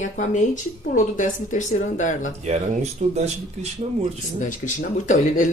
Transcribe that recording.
Com a mente, pulou do 13º andar lá. E era um estudante de Krishnamurti, né? Estudante de Krishnamurti. Então, ele